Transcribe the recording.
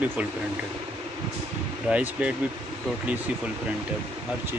Full printed. Rice plate भी totally इसकी full print है, हर चीज़।